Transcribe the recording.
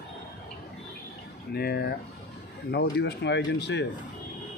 ને 9 દિવસનું આયોજન છે.